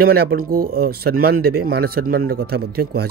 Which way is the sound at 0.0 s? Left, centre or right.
Right.